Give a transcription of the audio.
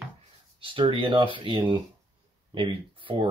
Sturdy enough in maybe 4